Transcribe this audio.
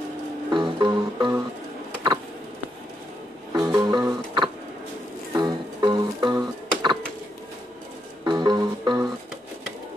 (no speech)